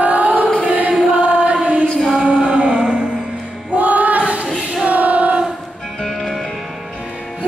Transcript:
Broken bodies are washed ashore.